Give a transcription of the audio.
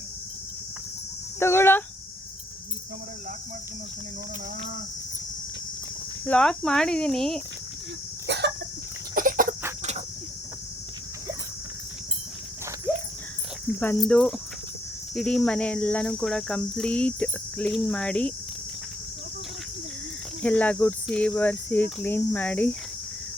ತಗೊಳ. Lock ಮಾಡ್ತೀನಿ, ಒಂದ್ಸಲಿ ನೋಡೋಣ. ಲಾಕ್ ಮಾಡಿದ್ದೀನಿ. ಬಂದು ಇಡೀ ಮನೆ ಎಲ್ಲನೂ ಕೂಡ ಕಂಪ್ಲೀಟ್ ಕ್ಲೀನ್ ಮಾಡಿ, ಎಲ್ಲ ಗುಡಿಸಿ ಒರೆಸಿ ಕ್ಲೀನ್ ಮಾಡಿ.